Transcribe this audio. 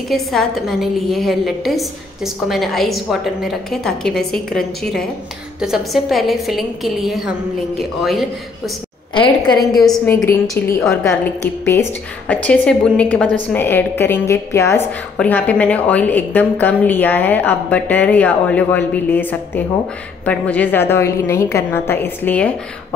के साथ मैंने लिए है लेटस, जिसको मैंने आइस वाटर में रखे ताकि वैसे ही क्रंची रहे। तो सबसे पहले फिलिंग के लिए हम लेंगे ऑयल, उसमें ऐड करेंगे उसमें ग्रीन चिली और गार्लिक की पेस्ट। अच्छे से भूनने के बाद उसमें ऐड करेंगे प्याज। और यहाँ पे मैंने ऑयल एकदम कम लिया है, आप बटर या ऑलिव ऑयल भी ले सकते हो, पर मुझे ज़्यादा ऑयली नहीं करना था इसलिए।